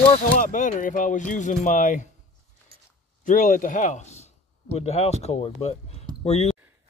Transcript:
Work a lot better if I was using my drill at the house with the house cord, but we're using.